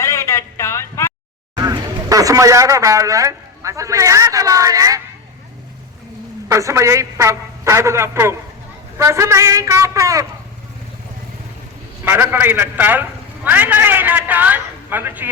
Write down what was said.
நட்டால் பசுமையாக வாழ, பசுமையாக வாழ, பசுமையை பாதுகாப்போம். பசுமையை காப்போம். மரங்களை நட்டால் மரங்களை நட்டால் மகிழ்ச்சி.